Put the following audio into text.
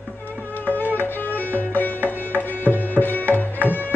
(no speech)